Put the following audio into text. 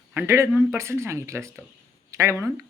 101% सांगितलं असतं. काय म्हणून?